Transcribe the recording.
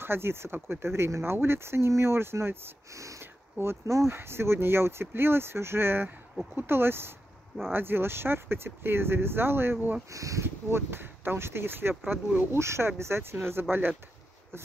Находиться какое-то время на улице, не мерзнуть. Вот, но сегодня я утеплилась, уже укуталась, одела шарф потеплее, завязала его. Вот, потому что если я продую уши, обязательно заболят.